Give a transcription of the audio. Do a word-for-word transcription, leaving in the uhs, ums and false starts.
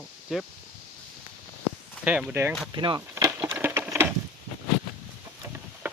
เจ็บ แค่หมูแดงครับพี่น้อง